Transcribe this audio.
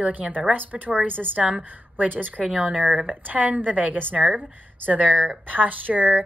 Looking at the respiratory system, which is cranial nerve 10, the vagus nerve. So their posture.